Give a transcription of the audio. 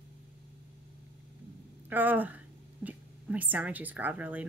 Oh, my stomach just growled really